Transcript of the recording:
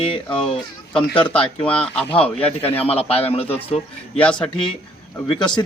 कमतरता किंवा अभाव या ठिकाणी आम्हाला पाहायला मिळत असतो. यासाठी विकसित.